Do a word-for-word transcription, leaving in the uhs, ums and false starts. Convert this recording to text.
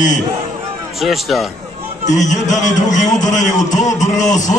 Češlja. I jedan i drugi udaraju dobro.